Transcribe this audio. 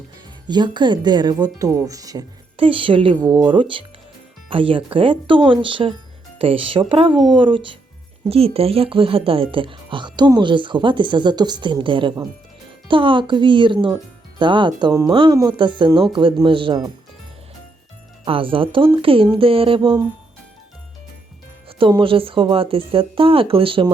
Яке дерево товще? Те, що ліворуч, а яке тонше? Те, що праворуч. Діти, а як ви гадаєте, а хто може сховатися за товстим деревом? Так, вірно, тато, мамо та синок ведмежа. А за тонким деревом? Хто може сховатися? Так, лише.